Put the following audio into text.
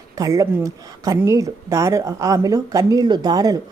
ఆమెలో కన్నీళ్లు దారలు.